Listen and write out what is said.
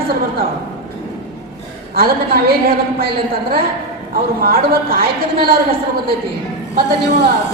ಹೆಸರು ಬರ್ತಾವ. ಅದಕ್ಕೆ ನಾವೇನು ಹೇಳ್ಬೇಕಪ್ಪ ಇಲ್ಲ ಅಂತಂದ್ರೆ, ಅವ್ರು ಮಾಡುವ ಕಾಯಕದ ಮೇಲೆ ಅವ್ರ ಹೆಸರು ಬಂದೈತಿ. ಮತ್ತು ನೀವು.